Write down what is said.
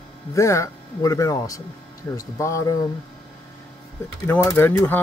That would have been awesome. Here's the bottom. You know what? That new